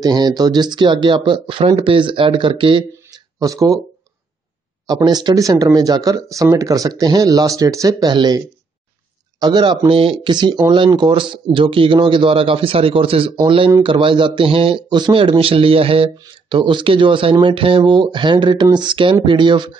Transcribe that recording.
हैं, तो जिसके आगे आप front page add करके उसको अपने स्टडी सेंटर में जाकर सबमिट कर सकते हैं लास्ट डेट से पहले। अगर आपने किसी ऑनलाइन कोर्स, जो कि इग्नू के द्वारा काफ़ी सारे कोर्सेज ऑनलाइन करवाए जाते हैं, उसमें एडमिशन लिया है, तो उसके जो असाइनमेंट हैं वो hand written scan PDF।